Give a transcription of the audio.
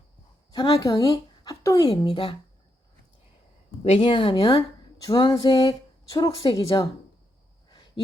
삼각형이 합동이 됩니다. 왜냐하면 주황색, 초록색이죠.